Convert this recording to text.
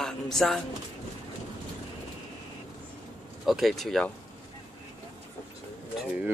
吳生。OK，條友。